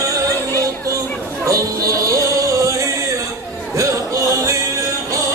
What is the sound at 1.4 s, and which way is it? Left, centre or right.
Music, right.